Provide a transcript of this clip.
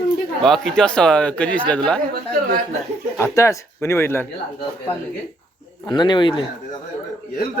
बाबा, किती वाजता, कधी दिसला तुला? आताच. कोणी बघितला? अण्णांनी बघितले.